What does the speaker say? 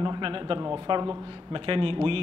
إحنا نقدر نوفر له مكان يقويه.